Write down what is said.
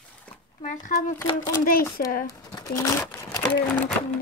Maar het gaat natuurlijk om deze dingen. Hier nog een.